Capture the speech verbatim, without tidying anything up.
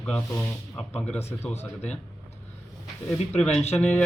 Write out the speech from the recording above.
روگاں توں آپاں گرست ہو سکدے ہاں تے ایہدی پریوینشن ایہہ۔